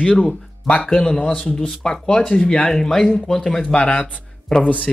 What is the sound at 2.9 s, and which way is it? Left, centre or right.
Speech, centre.